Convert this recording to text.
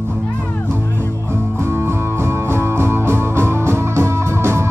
(no speech)